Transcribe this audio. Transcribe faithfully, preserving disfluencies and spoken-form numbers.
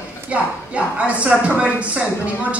Yeah, yeah, I was uh, promoting soap, and he wanted.